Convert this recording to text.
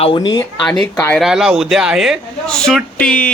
अवनी आणि कायराला उद्या आहे सुट्टी.